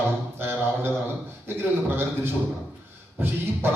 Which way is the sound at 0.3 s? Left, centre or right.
Right.